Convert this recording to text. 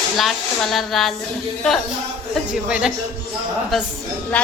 Last वाला राल जी बस।